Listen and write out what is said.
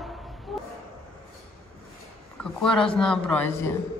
Какое разнообразие.